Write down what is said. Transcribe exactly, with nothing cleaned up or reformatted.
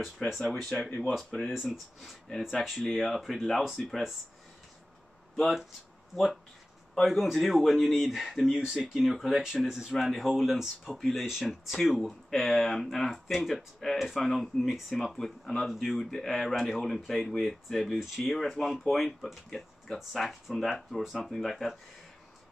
Press. I wish I, it was, but it isn't, and it's actually a pretty lousy press. But what are you going to do when you need the music in your collection? This is Randy Holden's Population two, um, and I think that uh, if I don't mix him up with another dude, uh, Randy Holden played with uh, Blue Cheer at one point, but get got sacked from that or something like that.